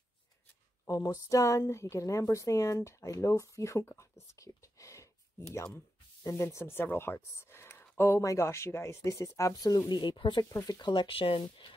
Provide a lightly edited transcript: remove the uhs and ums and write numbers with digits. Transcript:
Almost done. You get an ampersand. I love you. God, that's cute. Yum. And then some several hearts. Oh my gosh, you guys. This is absolutely a perfect, perfect collection.